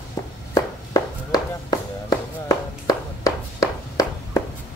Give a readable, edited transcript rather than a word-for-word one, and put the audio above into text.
Nướng luôn nhá, để nướng luôn.